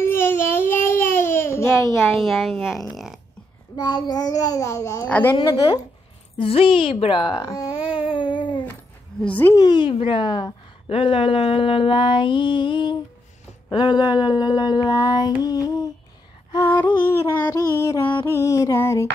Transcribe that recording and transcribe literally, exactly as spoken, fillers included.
ஏ ஏ ஏ ஏ ஏ. அது என்னது? Zebra. Zebra.